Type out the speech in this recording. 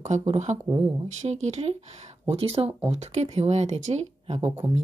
독학으로 하고 실기를 어디서 어떻게 배워야 되지? 라고 고민.